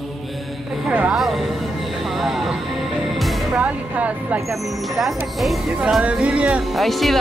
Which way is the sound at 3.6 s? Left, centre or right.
Right.